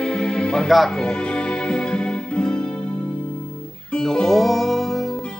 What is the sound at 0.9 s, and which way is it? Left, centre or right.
Music, left.